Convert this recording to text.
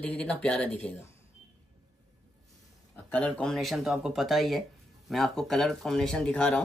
देखिए कितना प्यारा दिखेगा। कलर कॉम्बिनेशन तो आपको पता ही है, मैं आपको कलर कॉम्बिनेशन दिखा रहा हूँ।